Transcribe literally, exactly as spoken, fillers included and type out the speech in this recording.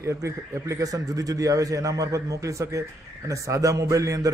Application જુદી જુદી આવે છે, એના મારફત મોકલી શકે અને સાદા મોબાઈલની અંદર.